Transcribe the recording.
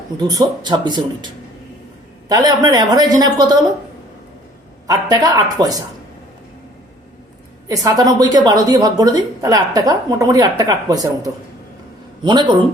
226 unit. তাহলে আপনার average nav কত হলো? 8 টাকা 8 পয়সা। এই 97কে 12 দিয়ে ভাগ করে দিন, তাহলে 8 টাকা, মোটামুটি 8 টাকা 8 পয়সার মতো। মনে করুন।